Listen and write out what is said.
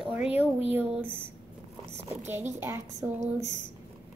Oreo wheels, spaghetti axles.